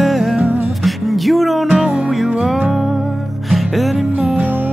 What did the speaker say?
And you don't know who you are anymore.